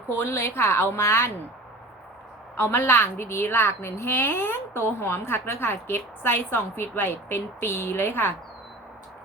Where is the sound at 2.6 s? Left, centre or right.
Left.